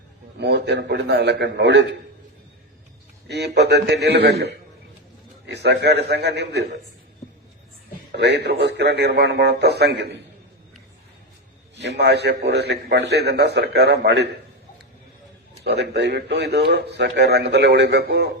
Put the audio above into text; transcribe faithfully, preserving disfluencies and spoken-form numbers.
ಮೂವತ್ತೇನು ಪಡಿ ನಾವೆಲ್ಲ ಕಡೆ ನೋಡಿದ್ವಿ. ಈ ಪದ್ಧತಿ ನಿಲ್ಬೇಕು. ಈ ಸಹಕಾರಿ ಸಂಘ ನಿಮ್ದಿದೆ, ರೈತರಿಗೋಸ್ಕರ ನಿರ್ಮಾಣ ಮಾಡುವಂತ ಸಂಘ ಇದೆ. ನಿಮ್ಮ ಆಶಯ ಪೂರೈಸಲಿಕ್ಕೆ ಮಾಡಿದೆ, ಇದನ್ನ ಸರ್ಕಾರ ಮಾಡಿದೆ. ಸೊ ಅದಕ್ಕೆ ದಯವಿಟ್ಟು ಇದು ಸಹಕಾರಿ ರಂಗದಲ್ಲೇ ಉಳಿಬೇಕು.